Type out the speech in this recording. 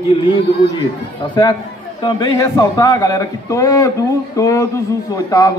Lindo, bonito, tá certo? Também ressaltar, galera, que todos os oitavos.